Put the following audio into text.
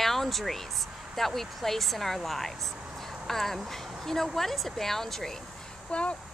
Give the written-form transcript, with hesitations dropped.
Boundaries that we place in our lives. You know, what is a boundary? Well,